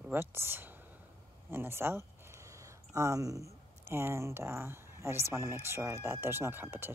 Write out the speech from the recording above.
Roots in the south. And I just want to make sure that there's no competition.